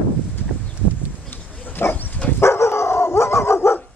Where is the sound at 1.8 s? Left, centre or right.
Left.